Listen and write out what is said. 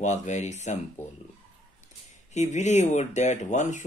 Was very simple. He believed that one should